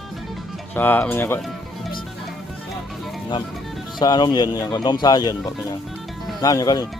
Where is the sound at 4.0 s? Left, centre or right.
Centre.